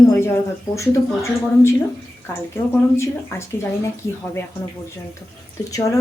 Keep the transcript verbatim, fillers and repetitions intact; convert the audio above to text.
মরে যাওয়ার ঘর। পরশু তো প্রচুর গরম ছিল, কালকেও গরম ছিল, আজকে জানি না কি হবে এখনও পর্যন্ত। তো চলো।